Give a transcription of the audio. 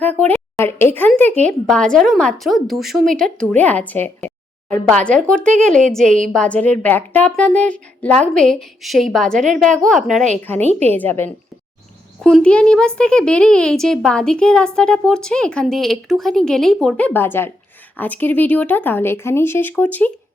করে। আর এখান থেকে বাজারও মাত্র 200 মিটার দূরে আছে। আর বাজার করতে গেলে যেই বাজারের ব্যাগটা আপনাদের লাগবে, সেই বাজারের ব্যাগও আপনারা এখানেই পেয়ে যাবেন। খুন্তিয়া নিবাস থেকে বেরিয়ে এই যে বাঁদিকের রাস্তাটা পড়ছে, এখান দিয়ে একটুখানি গেলেই পড়বে বাজার। আজকের ভিডিওটা তাহলে এখানেই শেষ করছি।